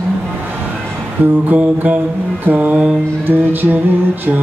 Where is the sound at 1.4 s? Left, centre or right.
Right.